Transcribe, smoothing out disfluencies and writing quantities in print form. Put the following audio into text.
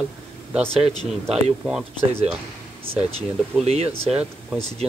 Dá certinho, tá aí o ponto pra vocês verem, ó. Setinha da polia, certo? Coincidindo.